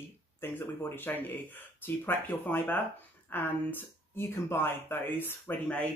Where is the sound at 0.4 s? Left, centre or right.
Left.